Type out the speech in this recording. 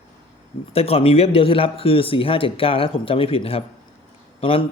แต่ก่อนมีเว็บเดียวที่รับคือ 4579 ถ้าผมจำไม่ผิดนะครับ ตรงนั้น